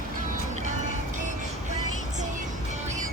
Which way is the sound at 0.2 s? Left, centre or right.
Right.